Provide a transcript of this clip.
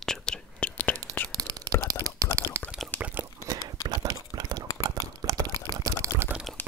Plátano, plátano, plátano, plátano, plátano, plátano, plátano, plátano, plátano, plátano.